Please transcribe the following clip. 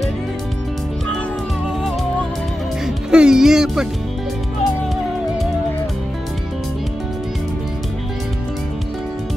ये पट।